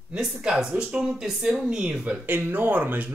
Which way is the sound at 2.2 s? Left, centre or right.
Right.